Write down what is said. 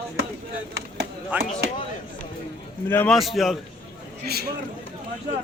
Hangisi? Mülemans diyor abi.